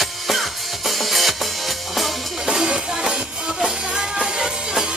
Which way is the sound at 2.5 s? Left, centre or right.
Centre.